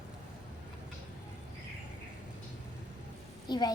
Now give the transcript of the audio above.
ఇవి.